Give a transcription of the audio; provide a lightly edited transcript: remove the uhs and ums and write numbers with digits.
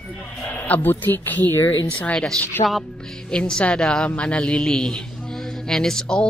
A boutique here inside a shop inside a Manalili, and it's all